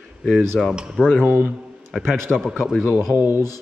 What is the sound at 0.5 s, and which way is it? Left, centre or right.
Speech, centre.